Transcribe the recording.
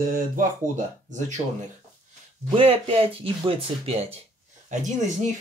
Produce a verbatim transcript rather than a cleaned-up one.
Два хода за черных. бэ пять и бэ цэ пять. Один из них.